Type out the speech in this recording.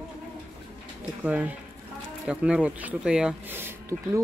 Такая. Так, народ, что-то я туплю.